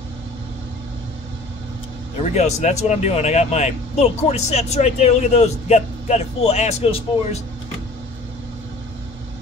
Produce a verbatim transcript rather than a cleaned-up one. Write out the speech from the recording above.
There we go. So that's what I'm doing. I got my little cordyceps right there. Look at those. Got, got it full of ascospores.